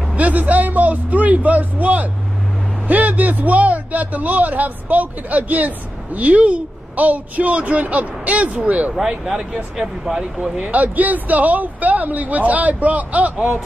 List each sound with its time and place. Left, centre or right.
0.1 s speech: right
9.0 s speech: centre
10.6 s speech: right